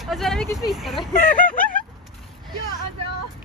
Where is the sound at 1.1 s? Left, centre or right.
Left.